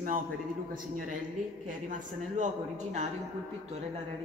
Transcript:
Opere di Luca Signorelli che è rimasta nel luogo originario in cui il pittore l'ha realizzata.